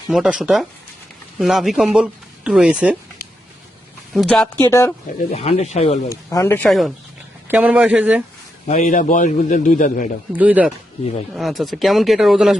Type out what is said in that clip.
মোটা সোটা, নাভি কম্বল রয়েছে। জাত কি এটার? 100 সাইওয়াল ভাই। 100 সাইহল। কেমন বয়স হয়েছে? ভাই, এটা বয়স বলতে দুই দাঁত ভাই এটা। দুই দাঁত। জি ভাই। আচ্ছা আচ্ছা, কেমন কি এটার ওজন আসবে?